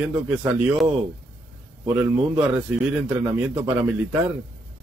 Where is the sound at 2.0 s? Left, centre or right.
Centre.